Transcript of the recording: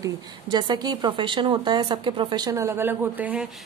जैसा कि प्रोफेशन होता है, सबके प्रोफेशन अलग अलग होते हैं।